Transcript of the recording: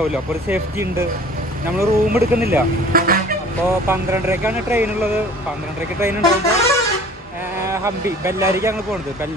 അപ്പോൾ ഒരു സേഫ്റ്റി ഉണ്ട്. നമ്മൾ റൂം എടുക്കുന്നില്ല. അപ്പോൾ 12:30-ക്കാണ് ട്രെയിൻ ഉള്ളത്. 12:30-ക്ക് ട്രെയിൻ ഉണ്ടാകുമ്പോൾ ഹംപി ബെല്ലാരിക്ക് ഞങ്ങൾ പോണത്.